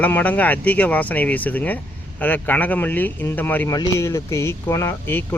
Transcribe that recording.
மடங்கு அதிக வாசனை வீசுதுங்க. அதை கனகமல்லி இந்த மாதிரி மல்லிகைகளுக்கு ஈக்குவலாக.